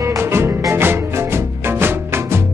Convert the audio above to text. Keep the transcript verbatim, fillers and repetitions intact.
(no speech)